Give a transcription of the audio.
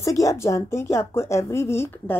जैसे कि आप जानते हैं कि आपको एवरी वीक।